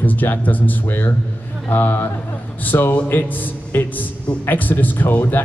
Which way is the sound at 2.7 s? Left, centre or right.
Left.